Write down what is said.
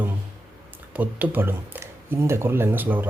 பொத்துப்படும். இந்த குறள் என்ன சொல்ல வர்றாங்க?